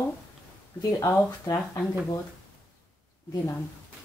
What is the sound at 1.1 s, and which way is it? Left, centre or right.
Speech, left.